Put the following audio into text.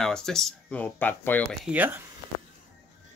Now it's this little bad boy over here.